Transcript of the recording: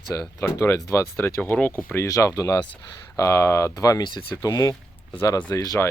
Це тракторець 23-го року. Приїжджав до нас 2 місяці тому. Зараз заїжджає.